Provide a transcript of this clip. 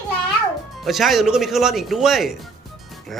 แล้ว เออใช่ตรงนู้นก็มีเครื่องร่อนอีกด้วย